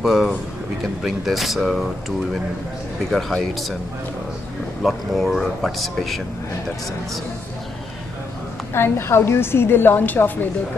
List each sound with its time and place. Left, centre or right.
0.0 s speech: centre
4.8 s speech: centre
8.7 s a woman's voice: left